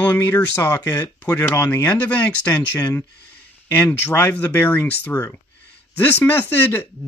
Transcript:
Millimeter socket, put it on the end of an extension, and drive the bearings through. This method